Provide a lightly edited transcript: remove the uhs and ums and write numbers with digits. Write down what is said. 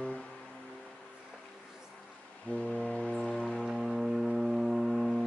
(no speech)